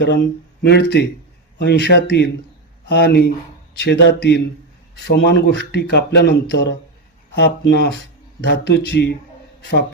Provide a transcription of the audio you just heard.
मिळते. अंशातील आणि छेदातील समान गोष्टी कापल्यानंतर आपणास धातूची.